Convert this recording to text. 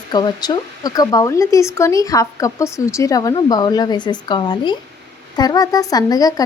చేసుకోవచ్చు. ఒక బౌల్ని తీసుకొని హాఫ్ కప్పు సూజీ రవ్వను బౌల్లో వేసేసుకోవాలి. తర్వాత సన్నగా కట్